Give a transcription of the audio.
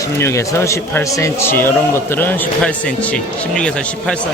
16에서 18cm, 이런 것들은 18cm, 16에서 18cm.